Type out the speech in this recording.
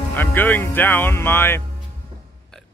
I'm going down my...